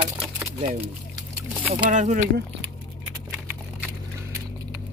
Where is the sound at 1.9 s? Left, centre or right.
Right.